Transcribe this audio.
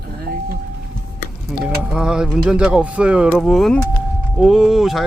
아이고. 이야, 운전자가 없어요, 여러분. 오, 잘.